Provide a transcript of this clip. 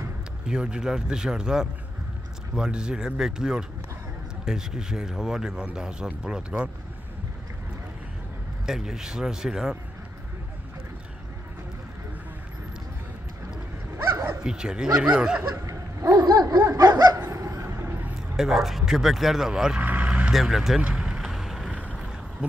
Yolcular dışarıda valiziyle bekliyor. Eskişehir Havalimanı'nda Hasan Polatkan. Herkes sırasıyla içeri giriyor. Evet, köpekler de var devletin.